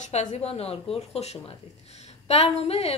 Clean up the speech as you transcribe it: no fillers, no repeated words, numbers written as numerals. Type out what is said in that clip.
آشپزی با نارگل خوش اومدید. برنامه.